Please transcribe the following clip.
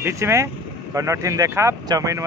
बीच में कोनो ठिन देखा चाउमीन।